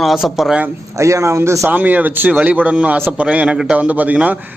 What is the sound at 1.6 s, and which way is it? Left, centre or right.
A man's voice, right.